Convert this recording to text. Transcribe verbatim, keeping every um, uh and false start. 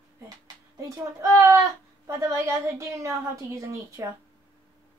Okay. Three, two, one. Ah! By the way, guys, I do know how to use a Nitra.